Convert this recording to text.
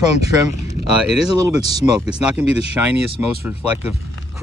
Chrome trim, it is a little bit smoked. It's not gonna be the shiniest, most reflective